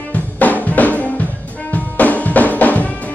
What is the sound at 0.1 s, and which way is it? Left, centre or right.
Drum kit, left.